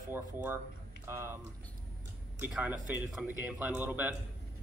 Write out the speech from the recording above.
4-4, we kind of faded from the game plan a little bit.